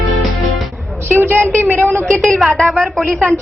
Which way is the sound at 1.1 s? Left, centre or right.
Right.